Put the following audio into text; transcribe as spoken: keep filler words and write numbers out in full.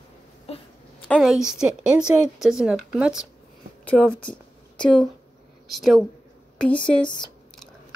Anyways, the inside doesn't have much. Two of the two slow pieces.